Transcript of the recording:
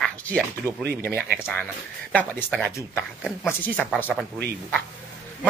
Ah, siap itu 20 ribunya minyaknya ke sana. Dapat di setengah juta, kan masih sisa 480 ribu. Ah.